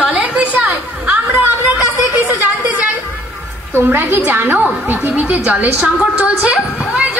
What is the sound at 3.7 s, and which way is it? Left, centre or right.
A woman's voice, right.